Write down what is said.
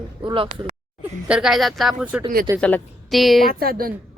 Vlog सुरू. तर काय, आता आपण सुटून घेतोय. चला ते. 5 2.